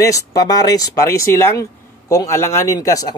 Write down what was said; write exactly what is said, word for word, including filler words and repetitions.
Best pamares, parisi lang kung alanganin ka sa.